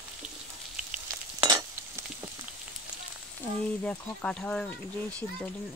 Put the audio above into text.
এই দেখো কাঁঠাল যে সিদ্ধ।